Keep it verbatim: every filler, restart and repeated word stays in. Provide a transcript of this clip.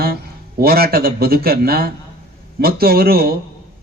ಹೋರಾಟದ ಬದುಕನ್ನ ಮತ್ತು ಅವರು.